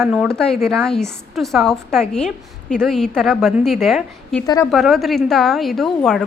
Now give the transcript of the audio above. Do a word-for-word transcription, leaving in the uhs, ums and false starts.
ನೋಡ್ತಾ ಇದ್ದೀರಾ, ಇಷ್ಟು ಸಾಫ್ಟಾಗಿ ಇದು ಈ ಥರ ಬಂದಿದೆ. ಈ ಥರ ಬರೋದ್ರಿಂದ ಇದು.